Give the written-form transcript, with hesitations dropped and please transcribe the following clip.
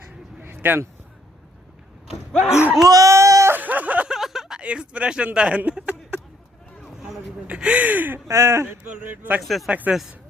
কেন? Expression দেন। Success, success.